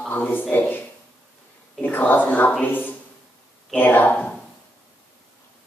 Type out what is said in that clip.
On his dick. He calls him up, please. Get up.